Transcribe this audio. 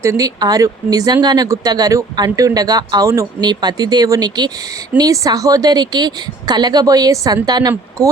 ఆరు. నిజంగానే గుప్తా గారు అంటుండగా, అవును, నీ పతిదేవునికి నీ సహోదరికి కలగబోయే సంతానం.